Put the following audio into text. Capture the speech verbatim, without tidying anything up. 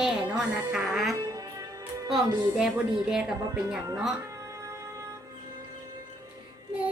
เนาะนะคะ ห้องดีแด่บ่ดีแด่ก็บ่เป็นหยังเนาะ